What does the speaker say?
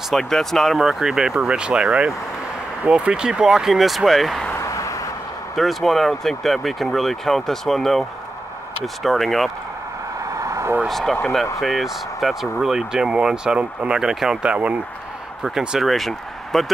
Like, that's not a mercury vapor Richlite, right? Well, if we keep walking this way, there's one. I don't think that we can really count this one though. It's starting up or it's stuck in that phase. That's a really dim one, so I'm not gonna count that one for consideration. But